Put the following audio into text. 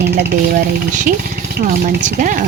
ఇంట్లో దేవర వేసి మంచిగా.